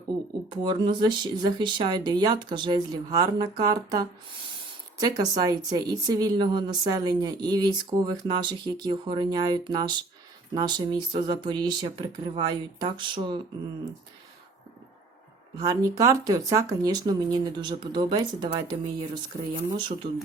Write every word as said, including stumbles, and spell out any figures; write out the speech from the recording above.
Упорно захищають. Дев'ятка жезлів — гарна карта. Це касається і цивільного населення, і військових наших, які охороняють наш, наше місто Запоріжжя, прикривають. Так що гарні карти. Оця, звісно, мені не дуже подобається. Давайте ми її розкриємо. Що тут?